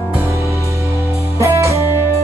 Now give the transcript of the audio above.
(no speech)